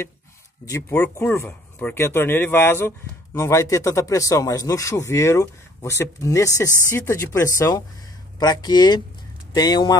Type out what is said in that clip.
De pôr curva, porque a torneira e vaso não vai ter tanta pressão, mas no chuveiro você necessita de pressão para que tenha uma